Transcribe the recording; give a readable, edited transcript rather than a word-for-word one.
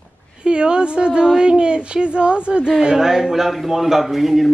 He also doing it. She's also doing it. Alalayan mo lang, tignan mo anong gagawin niya. Hindi.